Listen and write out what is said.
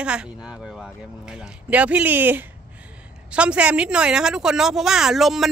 ค่ะ ปีหน้าก็ว่าแกมือไว้หลัง เดี๋ยวพี่ลี ซ่อมแซมนิดหน่อยนะคะ ทุกคนเนาะเพราะว่าลมมัน